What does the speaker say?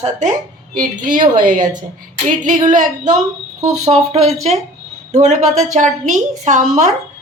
সাথে ইডলিও হয়ে গেছে। ইডলিগুলো একদম খুব সফট হয়েছে। ধনেপাতার চাটনি, সাম্বার।